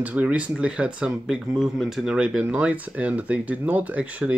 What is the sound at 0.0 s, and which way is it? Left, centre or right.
Speech, centre.